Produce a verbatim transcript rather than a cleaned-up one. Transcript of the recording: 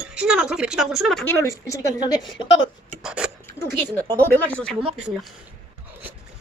신선하고 그렇게 맵지도 않고 순한 맛 단계별로 있- 있으니까 괜찮은데 엽떡은 좀 그게 있습니다. 어, 너무 매운맛이 있어서 잘 못 먹겠습니다.